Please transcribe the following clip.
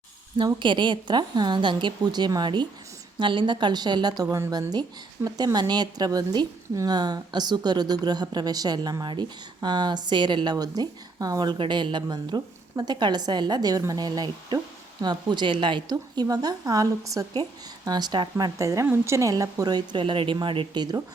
ನಾವು ಕೆರೆ ಹತ್ರ ಗಂಗೆ ಪೂಜೆ ಮಾಡಿ ಅಲ್ಲಿಂದ ಕಳಶ ಎಲ್ಲ ತೊಗೊಂಡು ಬಂದು ಮತ್ತು ಮನೆ ಹತ್ರ ಬಂದು ಹಸು ಕರುದು ಗೃಹ ಪ್ರವೇಶ ಎಲ್ಲ ಮಾಡಿ ಸೇರೆಲ್ಲ ಒದ್ದಿ ಒಳಗಡೆ ಎಲ್ಲ ಬಂದರು. ಮತ್ತು ಕಳಸ ಎಲ್ಲ ದೇವ್ರ ಮನೆಯೆಲ್ಲ ಇಟ್ಟು ಪೂಜೆ ಎಲ್ಲ ಆಯಿತು. ಇವಾಗ ಹಾಲು ಉಕ್ಸೋಕ್ಕೆ ಸ್ಟಾರ್ಟ್ ಮಾಡ್ತಾಯಿದ್ದಾರೆ. ಮುಂಚೆನೇ ಎಲ್ಲ ಪುರೋಹಿತರು ಎಲ್ಲ ರೆಡಿ ಮಾಡಿಟ್ಟಿದ್ರು.